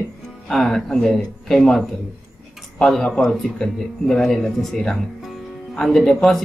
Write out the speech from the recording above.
அந்த கைமாற்றுறது, பாதுகாப்பாக வச்சுருக்கிறது, இந்த வேலை எல்லாத்தையும் செய்கிறாங்க. அந்த டெபாசிட்.